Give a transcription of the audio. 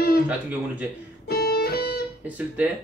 저 같은 경우는 이제 했을 때.